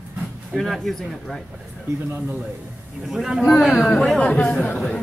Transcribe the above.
You're not using it right. Even on the lathe. When I'm rolling quilt.